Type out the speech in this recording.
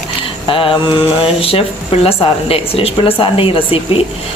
Chef Pillai സാറിന്റെ, സുരേഷ് പിള്ള സാറിന്റെ ഈ റെസിപ്പി.